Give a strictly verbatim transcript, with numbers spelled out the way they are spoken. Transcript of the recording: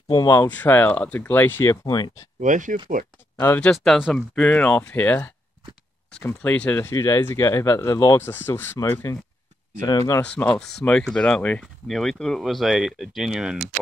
Four mile trail up to Glacier Point. Glacier Point. Now they've just done some burn off here. It's completed a few days ago, but the logs are still smoking. So Yeah. we're gonna smell smoke a bit, aren't we? Yeah, we thought it was a, a genuine